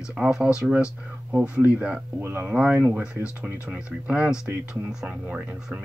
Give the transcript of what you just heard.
Off house arrest. Hopefully that will align with his 2023 plans. Stay tuned for more information.